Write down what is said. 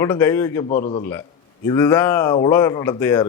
எவனும் கை வைக்க போறதில்ல. இதுதான் உலக நடத்தையா.